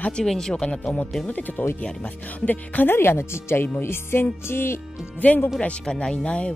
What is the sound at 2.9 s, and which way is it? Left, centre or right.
Music, left.